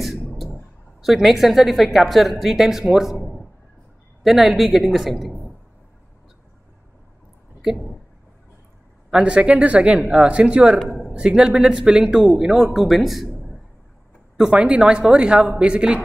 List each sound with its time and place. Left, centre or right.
1.0 s a woman's voice: centre
9.1 s speech: centre
10.9 s a sound: centre
11.1 s speech: centre
14.3 s speech: centre